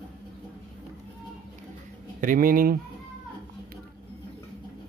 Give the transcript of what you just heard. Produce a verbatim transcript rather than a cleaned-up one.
Remaining.